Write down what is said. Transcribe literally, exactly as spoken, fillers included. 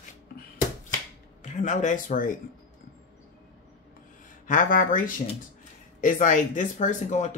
I know that's right. High vibrations. It's like this person going through.